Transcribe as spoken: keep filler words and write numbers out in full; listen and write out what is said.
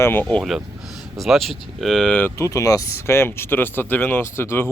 Огляд. Значить, е, тут у нас К М чотириста дев'яносто двигун.